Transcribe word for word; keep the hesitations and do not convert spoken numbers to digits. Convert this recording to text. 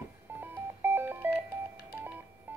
(no speech)